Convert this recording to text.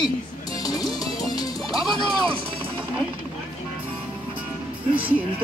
¡Vámonos! Lo siento.